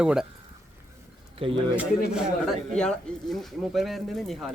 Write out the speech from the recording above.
കൂടെ. ഇയാളെ ഈ മൂപ്പര് പേരെന്താണ്? നിഹാൽ.